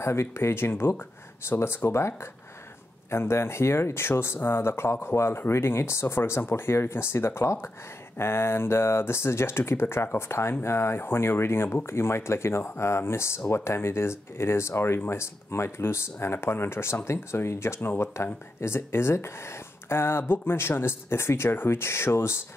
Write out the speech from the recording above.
Havit page in book. So let's go back, and then here it shows the clock while reading it. So for example, here you can see the clock, and this is just to keep a track of time. When you're reading a book, you might, like, you know, miss what time it is, or you might lose an appointment or something. So you just know what time is it. Book mention is a feature which shows